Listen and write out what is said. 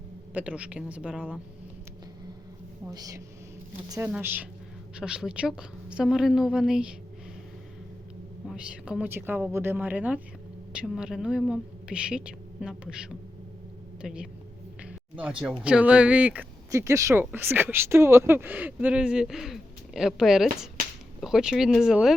Петрушки назбирала. Ось. Оце наш шашличок замаринований. Ось, кому цікаво буде маринад, чим маринуємо, пишіть, напишу тоді. Начав. Чоловік тільки що скуштував, друзі, перець. Хоч він не зелений.